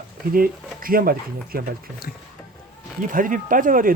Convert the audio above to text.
굉장히 귀한 body pin이에요. 귀한 body pin. 이 body pin 빠져가지고.